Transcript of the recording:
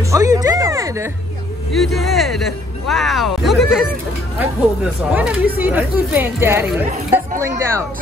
Oh, you did! You did! Wow. Look at this. I pulled this off. When have you seen a food bank daddy? This blinged out.